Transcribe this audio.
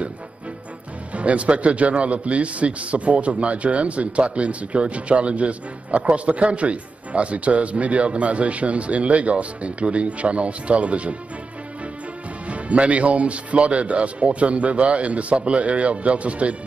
Inspector General of Police seeks support of Nigerians in tackling security challenges across the country as he tours media organizations in Lagos, including Channels Television. Many homes flooded as Oton River in the Sapele area of Delta State.